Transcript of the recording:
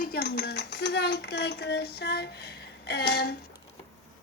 Videomda sizlerle arkadaşlar.